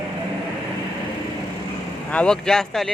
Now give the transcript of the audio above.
आवक जास्त आली.